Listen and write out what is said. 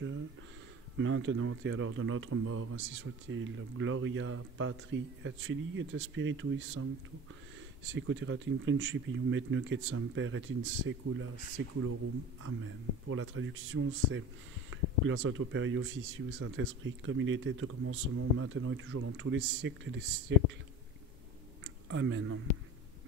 Maintenant et à l'heure de notre mort, ainsi soit-il. Gloria Patri et Filii et Spiritui Sancto, sicut erat in principio et nunc et semper et in saecula saeculorum. Amen. Pour la traduction, c'est Gloire soit au Père et au Fils et au Saint-Esprit, comme il était au commencement, maintenant et toujours dans tous les siècles des siècles. Amen.